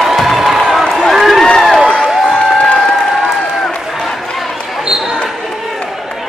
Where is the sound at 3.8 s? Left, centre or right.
Centre.